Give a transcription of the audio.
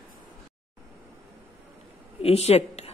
Insect.